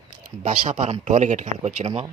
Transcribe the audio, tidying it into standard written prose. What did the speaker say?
Basapuram toll gate కాడికి వచ్చినాము.